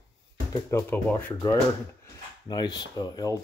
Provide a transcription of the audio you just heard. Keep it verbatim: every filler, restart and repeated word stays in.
Picked up a washer dryer, nice uh, L.